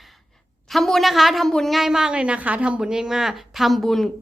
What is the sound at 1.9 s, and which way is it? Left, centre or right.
Speech, centre.